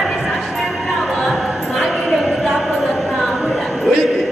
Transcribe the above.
साश्ट्यांक रावन मागीर दाखोवना म्हणल्यार. वय की.